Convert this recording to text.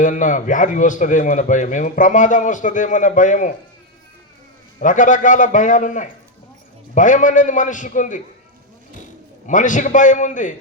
ఏదన్నా వ్యాధి వస్తుందేమో అనే భయం, ఏమో ప్రమాదం వస్తుందేమో అనే భయము, రకరకాల భయాలు ఉన్నాయి. భయం అనేది మనిషికి ఉంది, మనిషికి భయం ఉంది.